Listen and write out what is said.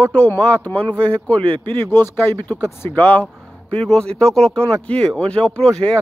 Cortou o mato, mas não veio recolher. Perigoso cair bituca de cigarro. Perigoso. Então colocando aqui onde é o projeto.